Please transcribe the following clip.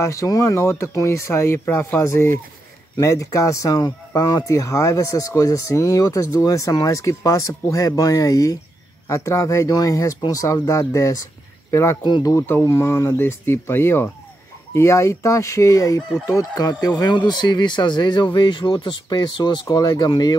Uma nota com isso aí para fazer medicação para antirraiva, essas coisas assim, e outras doenças mais que passam por rebanho aí, através de uma irresponsabilidade dessa, pela conduta humana desse tipo aí, ó. E aí tá cheio aí por todo canto. Eu venho do serviço, às vezes eu vejo outras pessoas, colega meu.